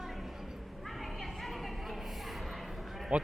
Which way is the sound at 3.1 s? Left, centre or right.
Right.